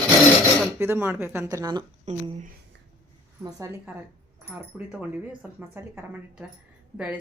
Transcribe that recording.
ಸ್ವಲ್ಪ ಇದು ಮಾಡ್ಬೇಕಂತ ನಾನು ಮಸಾಲೆ ಖಾರ, ಖಾರ ಪುಡಿ ತೊಗೊಂಡಿವಿ. ಸ್ವಲ್ಪ ಮಸಾಲೆ ಖಾರ ಮಾಡಿಟ್ರೆ ಬ್ಯಾಳೆ.